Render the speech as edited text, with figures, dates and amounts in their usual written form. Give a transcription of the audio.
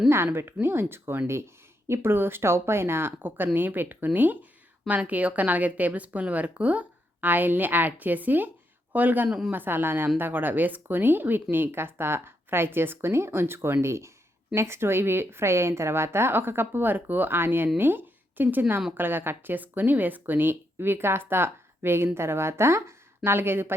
నానబెట్టుకుని ఉంచుకోండి. ఇప్పుడు స్టవ్ పైన కుక్కర్ని పెట్టుకుని మనకి ఒక 4-5 టేబుల్ స్పూన్ల వరకు ఆయిల్ని యాడ్ చేసి హోల్ గరం మసాలాని అంతా కూడా వేసుకుని వీటిని కాస్త ఫ్రై చేసుకుని ఉంచుకోండి. నెక్స్ట్ ఇవి ఫ్రై అయిన తర్వాత ఒక కప్పు వరకు ఆనియన్ని చిన్న చిన్న ముక్కలుగా కట్ చేసుకుని వేసుకుని ఇవి కాస్త వేగిన తర్వాత 4-5.